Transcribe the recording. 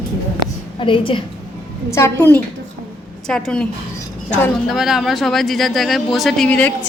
আর এই যে চাটুনি, চাটুনি। সন্ধ্যাবেলা আমরা সবাই যে যার জায়গায় বসে টিভি দেখছি।